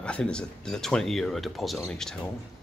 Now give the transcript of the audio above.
I think there's a €20 deposit on each towel.